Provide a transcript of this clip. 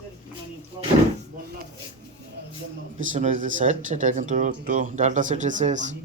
পিছনের যে সাইড, সেটা কিন্তু একটু ডালটা সেট।